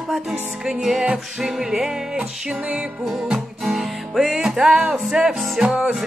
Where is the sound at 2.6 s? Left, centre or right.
Right.